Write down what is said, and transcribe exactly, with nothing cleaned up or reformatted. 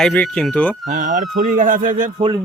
Hybrid কিন্তু। হ্যাঁ, আর ফুলই গাছ আছে যে ফুল।